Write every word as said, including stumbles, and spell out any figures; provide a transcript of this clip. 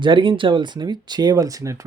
జరిగించవలసినవి, చేయవలసినటువంటి.